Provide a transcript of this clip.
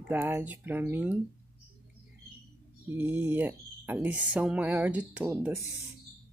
Para mim e a lição maior de todas.